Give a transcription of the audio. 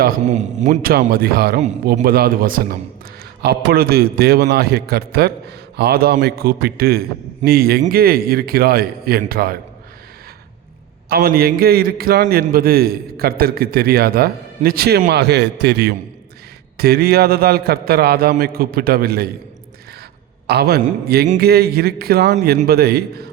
ஆகமம் 3ஆம் அதிகாரம் 9வது வசனம். அப்பொழுது தேவனாகிய கர்த்தர் ஆதாமை கூப்பிட்டு, நீ எங்கே இருக்கிறாய் என்றார். அவன் எங்கே இருக்கிறான் என்பது கர்த்தருக்கு தெரியாதா? நிச்சயமாக தெரியும். தெரியாததால் கர்த்தர் ஆதாமை கூப்பிடவில்லை. அவன் எங்கே இருக்கிறான் என்பதை